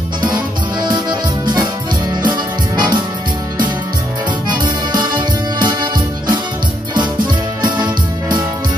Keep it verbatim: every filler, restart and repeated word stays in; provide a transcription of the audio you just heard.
(no speech)